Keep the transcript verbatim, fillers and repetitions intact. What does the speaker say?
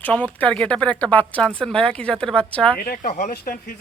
চমৎকার গেটআপের একটা বাচ্চা আনছেন ভাইয়া, কি জাতের বাচ্চা? এটা একটা হলস্টাইন।